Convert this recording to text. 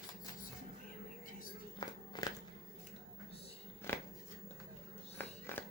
Военных действий.